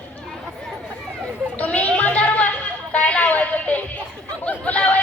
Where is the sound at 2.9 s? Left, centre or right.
Left.